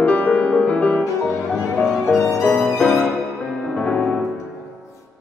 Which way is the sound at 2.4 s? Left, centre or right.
Centre.